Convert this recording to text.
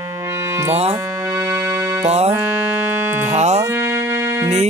मा पा धा नी।